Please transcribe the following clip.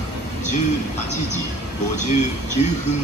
18時59分。